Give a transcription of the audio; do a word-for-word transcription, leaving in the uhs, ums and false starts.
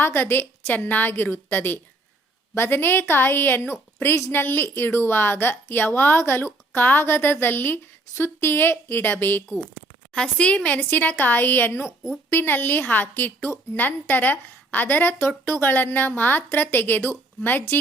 ಆಗದೆ ಚೆನ್ನಾಗಿರುತ್ತದೆ. ಬದನೆಕಾಯಿಯನ್ನು ಫ್ರಿಜ್ನಲ್ಲಿ ಇಡುವಾಗ ಯಾವಾಗಲೂ ಕಾಗದದಲ್ಲಿ ಸುತ್ತಿಯೇ ಇಡಬೇಕು. ಹಸಿ ಮೆಣಸಿನಕಾಯಿಯನ್ನು ಉಪ್ಪಿನಲ್ಲಿ ಹಾಕಿಟ್ಟು ನಂತರ ಅದರ ತೊಟ್ಟುಗಳನ್ನು ಮಾತ್ರ ತೆಗೆದು ಮಜ್ಜಿಗೆ.